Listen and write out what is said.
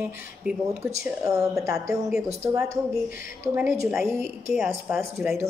भी बहुत कुछ बताते होंगे, कुछ तो बात होगी। तो मैंने जुलाई के आसपास, जुलाई।